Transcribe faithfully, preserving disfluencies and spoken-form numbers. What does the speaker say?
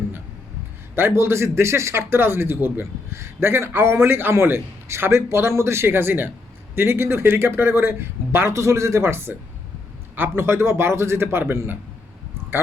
না। তাই বলতেছি, দেশের স্বার্থে রাজনীতি করবেন। দেখেন, আওয়ামী লীগ আমলে সাবেক প্রধানমন্ত্রী শেখ হাসিনা, তিনি কিন্তু হেলিকপ্টারে করে ভারতে চলে যেতে পারছে। আপনি হয়তোবা ভারতে যেতে পারবেন না।